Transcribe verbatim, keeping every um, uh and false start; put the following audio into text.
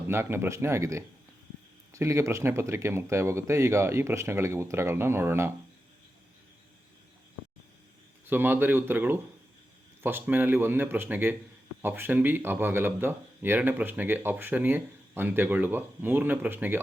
ಹದಿನಾಲ್ಕನೇ ಪ್ರಶ್ನೆ ಆಗಿದೆ. ಸೊ ಇಲ್ಲಿಗೆ ಪ್ರಶ್ನೆ ಪತ್ರಿಕೆ ಮುಕ್ತಾಯವಾಗುತ್ತೆ. ಈಗ ಈ ಪ್ರಶ್ನೆಗಳಿಗೆ ಉತ್ತರಗಳನ್ನ ನೋಡೋಣ. ಸೊ ಮಾದರಿ ಉತ್ತರಗಳು. ಫಸ್ಟ್ ಮೇನಲ್ಲಿ ಒಂದನೇ ಪ್ರಶ್ನೆಗೆ ಆಪ್ಷನ್ ಬಿ ಅಭಾಗಲಬ್ಧ, ಎರಡನೇ ಪ್ರಶ್ನೆಗೆ ಆಪ್ಷನ್ ಎ ಅಂತ್ಯಗೊಳ್ಳುವ, ಮೂರನೇ ಪ್ರಶ್ನೆಗೆ.